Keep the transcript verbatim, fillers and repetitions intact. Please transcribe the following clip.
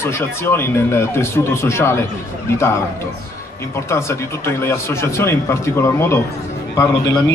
Associazioni nel tessuto sociale di Taranto. L'importanza di tutte le associazioni, in particolar modo parlo della mia.